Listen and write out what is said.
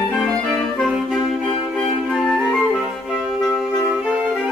(no speech)